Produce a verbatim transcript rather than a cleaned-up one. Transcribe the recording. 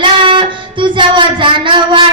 तुझं वजन.